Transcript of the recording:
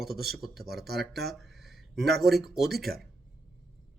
মতাদর্শ করতে পারে, তার একটা নাগরিক অধিকার।